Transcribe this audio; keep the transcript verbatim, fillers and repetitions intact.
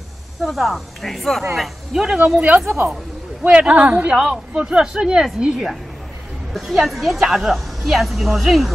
是不是？是。有这个目标之后，为这个目标付出了十年心血，体现自己的价值，体现自己这种人格。